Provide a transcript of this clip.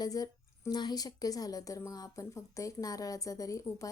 जर नाही शक्य झालं तर मग आपण फक्त एक नारळाचा तरी उपाय.